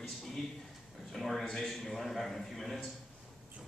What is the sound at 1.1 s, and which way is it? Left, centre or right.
A man's voice, centre.